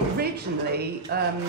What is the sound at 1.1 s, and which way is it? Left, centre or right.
Speech, right.